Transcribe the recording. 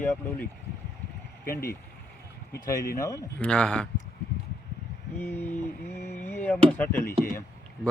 આપણે ઓલી કેન્ડી મિથાઈલીન આવે ને, હા હા. ઈ આમાં સાટેલી છે એમ.